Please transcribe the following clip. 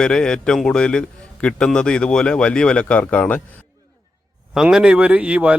വരെ ഏറ്റവും കൂടുതൽ കിട്ടുന്നത് ഇതുപോലെ വലിയ വലക്കാർക്കാണ്. അങ്ങനെ ഇവർ ഈ വല